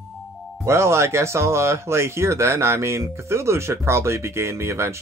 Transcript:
Well, I guess I'll lay here then. I mean, Cthulhu should probably be getting me eventually.